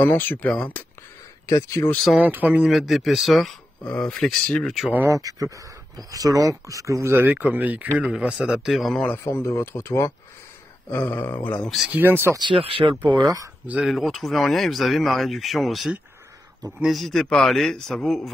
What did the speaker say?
Vraiment super, hein. 4 kg 100, 3 mm d'épaisseur, flexible, tu peux, selon ce que vous avez comme véhicule, va s'adapter vraiment à la forme de votre toit. Voilà, donc ce qui vient de sortir chez Allpower, vous allez le retrouver en lien et vous avez ma réduction aussi. Donc n'hésitez pas à aller, ça vaut